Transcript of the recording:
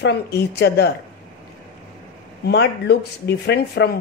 From each other. Mud looks different from